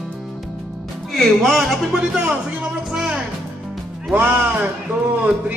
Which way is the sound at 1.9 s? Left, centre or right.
Centre.